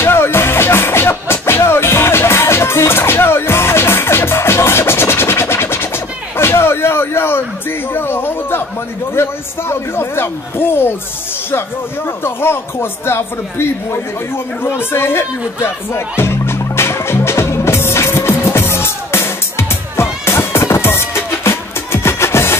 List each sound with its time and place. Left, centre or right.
0.0 s music: left
6.3 s slap: left
7.9 s a sound: left
9.1 s a man's voice: left
12.2 s a man's voice: left
14.6 s music: left